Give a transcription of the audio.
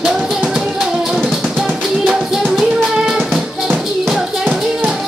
Needles and river, needles and river, needles and river.